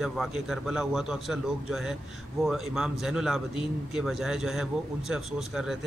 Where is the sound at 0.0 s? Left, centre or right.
Centre.